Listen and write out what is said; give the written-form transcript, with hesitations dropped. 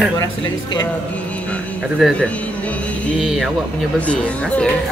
Gua rasa lagi sikit eh. Kata saya. Ini awak punya birthday. Rasa eh.